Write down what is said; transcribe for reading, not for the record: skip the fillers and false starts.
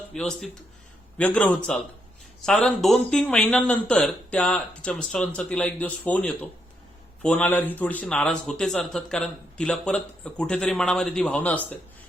व्यवस्थित व्यग्र होत चालतं. साधारण 2-3 महिन्यांनंतर त्या तिच्या मिस्टरांचा तिला एक दिवस फोन येतो. फोन आल्यावर ही थोडीशी नाराज होतेच अर्थात, कारण तिला परत कुठेतरी मनामध्ये ती भावना असते.